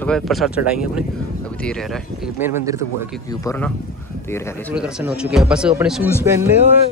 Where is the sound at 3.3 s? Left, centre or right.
Centre.